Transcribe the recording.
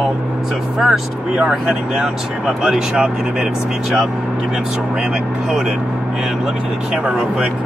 So first, we are heading down to my buddy's shop, Innovative Speedshop, getting them ceramic coated. And let me take the camera real quick.